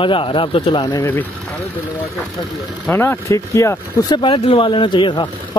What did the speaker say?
मजा आ रहा है अब तो चलाने में भी, अरे दिलवा के अच्छा किया है ना, ठीक किया, उससे पहले दिलवा लेना चाहिए था।